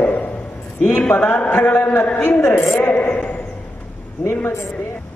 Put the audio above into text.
ಈ ಪದಾರ್ಥಗಳನ್ನ ತಿಂದ್ರೆ ನಿಮಗೆ.